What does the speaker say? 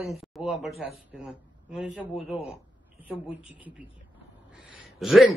Была большая спина. Но и все будет ровно. Все будет чики-пики. Жень.